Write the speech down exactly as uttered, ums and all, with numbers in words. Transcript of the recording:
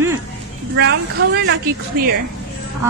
Brown color নাকি clear?